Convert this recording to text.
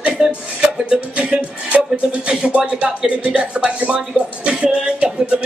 Listen, go with the magician, go with the magician while you got your that's the back your mind, you got vision, go with the